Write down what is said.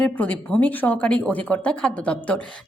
প্রদীপ ভৌমিক, সহকারী অধিকর্তা, খাদ্য দপ্তর।